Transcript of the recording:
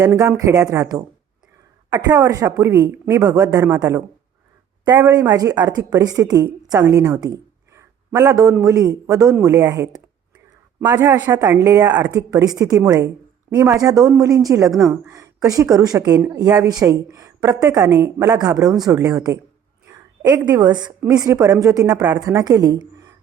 जनगाम खेड्यात राहतो. 18 वर्षापूर्वी मी भगवत धर्मात आलो. त्यावेळी माझी आर्थिक परिस्थिती चांगली नव्हती. मला दोन मुली व दोन मुले आहेत. माझ्या अशा ताणलेल्या आर्थिक परिस्थितीमुळे मी माझ्या दोन मुलींची लग्न कशी करू शकेन याविषयी प्रत्येकाने मला घाबरवून सोडले होते. एक दिवस मी श्री परमज्योतींना प्रार्थना केली.